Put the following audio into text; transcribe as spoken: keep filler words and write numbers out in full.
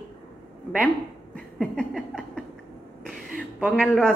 ¿Ven? Pónganlo.